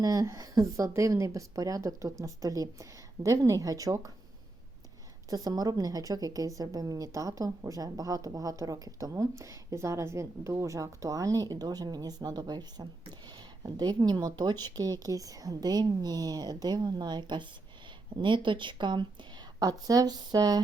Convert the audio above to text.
За дивний безпорядок тут на столі. Дивний гачок. Це саморобний гачок, який зробив мені тато вже багато-багато років тому. І зараз він дуже актуальний і дуже мені знадобився. Дивні моточки якісь, дивна якась ниточка. А це все.